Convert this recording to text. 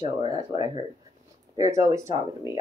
That's what I heard. Spirit's always talking to me.